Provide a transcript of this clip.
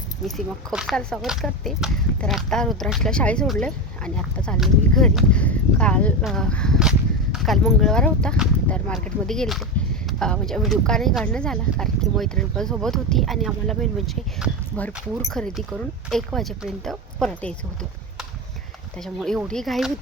मी सीमा खूप सारं स्वागत करते. तर आत्ता रुद्राक्षला शाळेत सोडलं आणि आत्ता चालले मी घरी. काल मंगळवार होता, तर मार्केटमध्ये गेले. म्हणजे व्हिडिओ का नाही काढणं झाला, कारण की मैत्रीण पण सोबत होती आणि आम्हाला मेन म्हणजे भरपूर खरेदी करून 1 वाजेपर्यंत परत यायचं होतं, त्याच्यामुळे एवढी घाई होती.